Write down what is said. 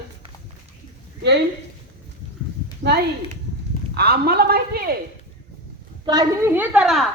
येईल नाही. आम्हाला माहिती आहे, काहीही करा.